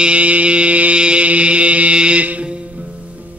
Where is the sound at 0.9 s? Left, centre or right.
Right.